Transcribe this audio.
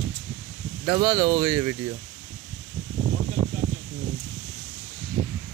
ڈبل ہو گئی ہے ویڈیو۔